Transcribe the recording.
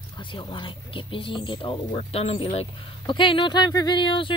Because he'll want to get busy and get all the work done and be like, okay, no time for videos or